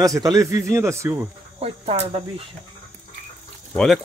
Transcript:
Você tá Levivinha da Silva. Coitada da bicha. Olha.